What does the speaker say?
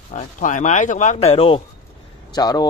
Đấy, thoải mái cho các bác để đồ, chở đồ.